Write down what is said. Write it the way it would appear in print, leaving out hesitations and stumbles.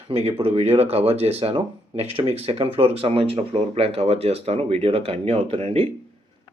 మీకు ఇప్పుడు వీడియోలో కవర్ చేశాను. నెక్స్ట్ మీకు సెకండ్ ఫ్లోర్కి సంబంధించిన floor plan cover చేస్తాను. వీడియోలో కంటిన్యూ అవుతుందండి.